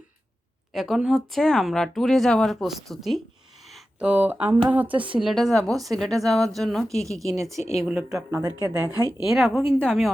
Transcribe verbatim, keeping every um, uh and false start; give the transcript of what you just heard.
এখন হচ্ছে আমরা ট্যুরে যাওয়ার প্রস্তুতি। তো আমরা হচ্ছে সিলেটে যাব। সিলেটে যাওয়ার জন্য কি কি কিনেছি এগুলো একটু আপনাদেরকে দেখাই। এর আগেও কিন্তু আমি।